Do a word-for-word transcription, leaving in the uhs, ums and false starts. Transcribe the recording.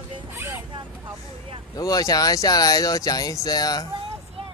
如果想要下来，就讲一声啊。